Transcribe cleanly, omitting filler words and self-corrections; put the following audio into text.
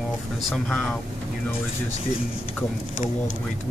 Off, and somehow, you know, it just didn't go all the way through.